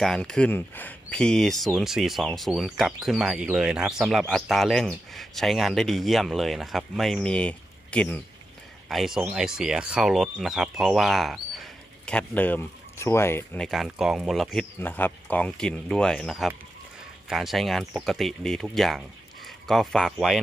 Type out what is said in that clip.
การขึ้น P0420 กลับขึ้นมาอีกเลยนะครับสำหรับอัตราเร่งใช้งานได้ดีเยี่ยมเลยนะครับ ไม่มีกลิ่น ไอเสียเข้ารถนะครับ เพราะว่า แคทเดิมช่วยในการกรองมลพิษนะครับกรองกลิ่นด้วยนะครับ การใช้งานปกติดีทุกอย่าง ก็ฝากไว้